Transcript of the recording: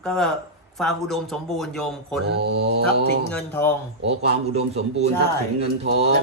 ก็ความอุดมสมบูรณ์โยมขนทรัพย์สินเงินทอง โอ้ความอุดมสมบูรณ์ ใช่ ทรัพย์สินเงินทอง